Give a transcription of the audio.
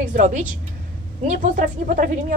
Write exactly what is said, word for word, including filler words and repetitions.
Zrobić. Nie, potrafi, nie potrafili mi.